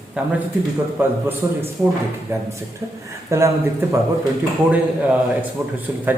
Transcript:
আমরা যদি বিগত 5 বছর এক্সপোর্ট দেখি গার্মেন্টস সেক্টর, তাহলে আমরা দেখতে পারবো 24-এ এক্সপোর্ট হয়েছিল।